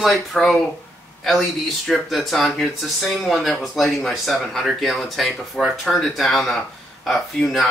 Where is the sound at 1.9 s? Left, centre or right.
Centre.